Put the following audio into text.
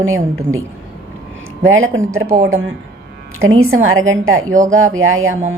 ఉంటుంది. వేళకు నిద్రపోవడం, కనీసం అరగంట యోగా, వ్యాయామం.